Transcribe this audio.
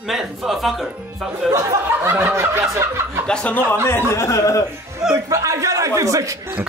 Man, fucker. Fucker. Casanova man. I got it.